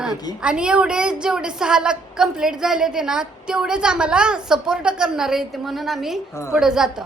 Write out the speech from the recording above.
आणि एवढे जेवढे 6 लाख कंप्लीट झाले ते ना, तेवढेच आम्हाला सपोर्ट करणार आहे ते, म्हणून आम्ही पुढे जातो.